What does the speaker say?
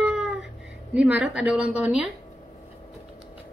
Ini Maret ada ulang tahunnya.